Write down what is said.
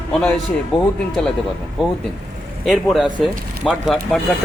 অনায়াসে বহুত দিন চালাতে পারবেন, বহুত দিন। এরপরে আছে মাঠঘাট। মাঠঘাটটা।